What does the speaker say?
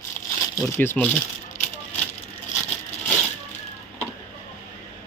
ஒரு பீஸ் மட்டும்.